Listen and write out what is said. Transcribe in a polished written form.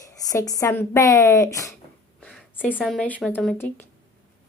85. 85 matematik.